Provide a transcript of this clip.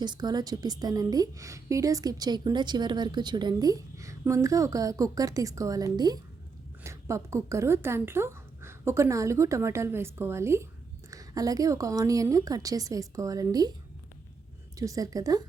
చేసుకోవాలో చూపిస్తానండి. Video skip చేయకుండా చివరి వరకు చూడండి. ముందుగా ఒక కుక్కర్ తీసుకోవాలండి, పప్పు కుక్కరు. దాంట్లో ఒక 4 టమాటాలు వేసుకోవాలి. అలాగే ఒక ఆనియన్ కట్ చేసి వేసుకోవాలండి. చూసారు కదా.